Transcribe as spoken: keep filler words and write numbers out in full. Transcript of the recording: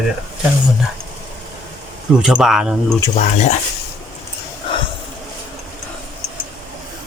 ใช่ทุกคนนะ รูชบานะรูชบาแล้ว